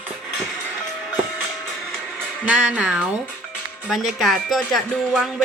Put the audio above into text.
หน้าหนาว บรรยากาศก็จะดูวังเว